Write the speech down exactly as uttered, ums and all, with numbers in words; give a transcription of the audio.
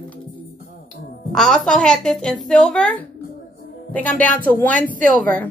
I also had this in silver. I think I'm down to one silver.